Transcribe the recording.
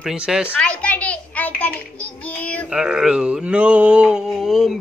Princess. I gonna eat you. Oh no.